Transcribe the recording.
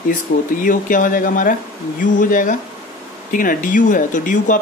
इसको, तो ये क्या हो जाएगा हमारा यू हो जाएगा, ठीक है ना, डी यू है तो डी यू को आप।